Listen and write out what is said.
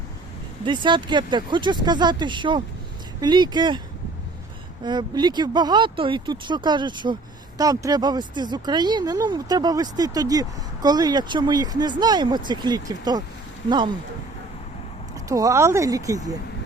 Десятки аптек. Хочу сказати, що ліків багато, і тут що кажуть, що там треба везти з України. Ну, треба везти тоді, коли, якщо ми їх не знаємо, цих ліків, то нам то, але ліки є.